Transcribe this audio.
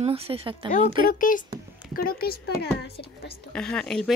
No sé exactamente. No, creo que es para hacer pasto. Ajá, el